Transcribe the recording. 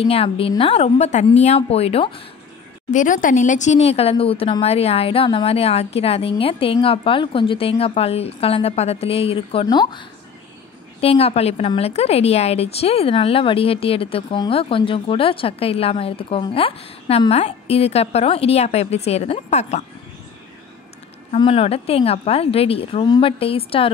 அப்படின்னா ரொம்ப தண்ணியாக போயிடும். வெறும் தண்ணியில் சீனியை கலந்து ஊற்றுன மாதிரி ஆகிடும். அந்த மாதிரி ஆக்கிடாதீங்க. தேங்காய் பால் கொஞ்சம் தேங்காய் பால் கலந்த பதத்துலேயே இருக்கணும். தேங்காய் பால் இப்போ நம்மளுக்கு ரெடி ஆகிடுச்சு. இது நல்லா வடிகட்டி எடுத்துக்கோங்க. கொஞ்சம் கூட சக்கை இல்லாமல் எடுத்துக்கோங்க. நம்ம இதுக்கப்புறம் இடியாப்பம் எப்படி செய்கிறதுன்னு பார்க்கலாம். நம்மளோட தேங்காய் பால் ரெடி. ரொம்ப டேஸ்ட்டாக.